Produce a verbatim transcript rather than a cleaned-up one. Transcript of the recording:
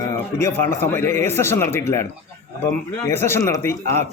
പുതിയ ഭരണസമിതി A session നടത്തിയിട്ടില്ലായിരുന്നു. അപ്പം എ സെഷൻ നടത്തി ആ.